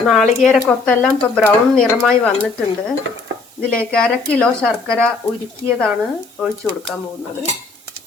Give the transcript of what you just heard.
നാളികേര കൊത്തെല്ലാം ഇപ്പോൾ ബ്രൗൺ നിറമായി വന്നിട്ടുണ്ട്. ഇതിലേക്ക് 1/2 കിലോ ശർക്കര ഉരുക്കിയതാണ് ഒഴിച്ചു കൊടുക്കാൻ പോകുന്നത്.